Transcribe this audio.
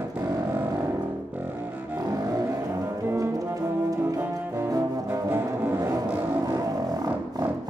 (no speech)